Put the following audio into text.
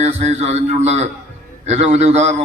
സ്നേഹിച്ചു. അതിനുള്ള ഏറ്റവും വലിയ ഉദാഹരണം.